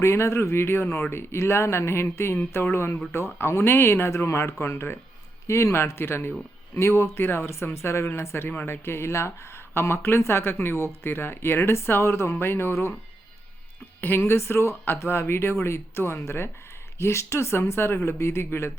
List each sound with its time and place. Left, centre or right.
0.0 s speech: left
14.0 s speech: left